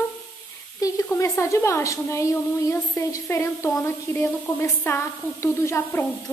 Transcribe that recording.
Tem que começar de baixo, né? E eu não ia ser diferentona querendo começar com tudo já pronto.